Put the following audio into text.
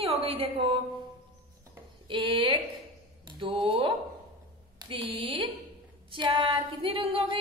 हो गई देखो, 1 2 3 4, कितनी रिंग हो गई?